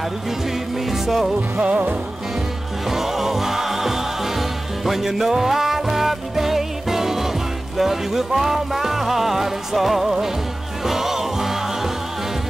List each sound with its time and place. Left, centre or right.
0.8 s music: centre
1.6 s music: right
2.9 s music: centre